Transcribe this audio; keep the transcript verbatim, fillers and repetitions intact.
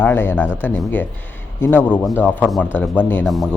ನಾಳೆ ಏನಾಗುತ್ತೆ, ನಿಮಗೆ ಇನ್ನೊಬ್ಬರು ಬಂದು ಆಫರ್ ಮಾಡ್ತಾರೆ, ಬನ್ನಿ ನಮ್ಮ.